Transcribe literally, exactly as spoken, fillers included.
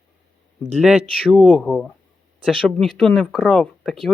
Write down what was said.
Для чого? Це щоб ніхто не вкрав, так його.